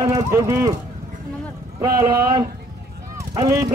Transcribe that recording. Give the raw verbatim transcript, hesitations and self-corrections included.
ٿيندي. پهلوان علي.